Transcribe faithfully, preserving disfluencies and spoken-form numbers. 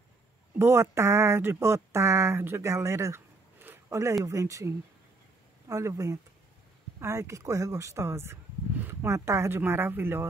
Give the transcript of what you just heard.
Boa tarde, boa tarde, galera. Olha aí o ventinho. Olha o vento. Ai, que coisa gostosa. Uma tarde maravilhosa.